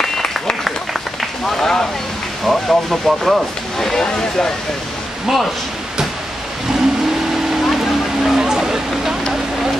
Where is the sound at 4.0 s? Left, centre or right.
Centre.